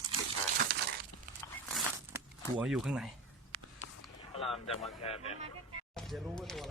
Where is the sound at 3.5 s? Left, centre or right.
Right.